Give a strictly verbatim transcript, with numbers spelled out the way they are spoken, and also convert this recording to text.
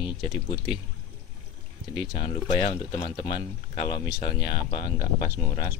Ini jadi putih. Jadi jangan lupa ya untuk teman-teman, kalau misalnya apa nggak pas nguras.